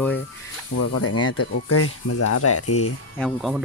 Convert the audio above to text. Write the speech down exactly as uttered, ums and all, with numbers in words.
Vừa có thể nghe được ok mà giá rẻ thì em cũng có một.